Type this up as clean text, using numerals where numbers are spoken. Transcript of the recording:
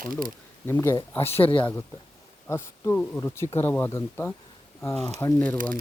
ನಿಮಗೆ ಆಶ್ಚರ್ಯ ಆಗುತ್ತೆ. ಅಷ್ಟು ರುಚಿಕರವಾದಂಥ ಹಣ್ಣಿರುವಂಥ.